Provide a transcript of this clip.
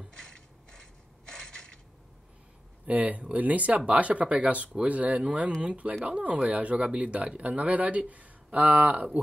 É, ele nem se abaixa pra pegar as coisas, não é muito legal não, velho, a jogabilidade. Na verdade, o